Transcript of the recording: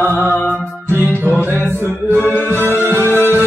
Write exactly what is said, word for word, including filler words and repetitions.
人です。